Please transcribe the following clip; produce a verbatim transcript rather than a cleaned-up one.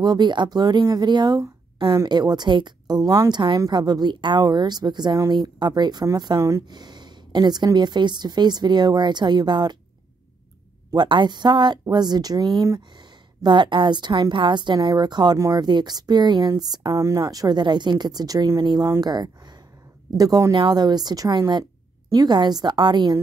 We'll be uploading a video. Um, it will take a long time, probably hours, because I only operate from a phone. And it's gonna be a face-to-face video where I tell you about what I thought was a dream, but as time passed and I recalled more of the experience, I'm not sure that I think it's a dream any longer. The goal now, though, is to try and let you guys, the audience,